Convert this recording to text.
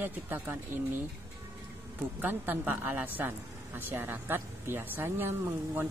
Ciptakan ini bukan tanpa alasan. Masyarakat biasanya.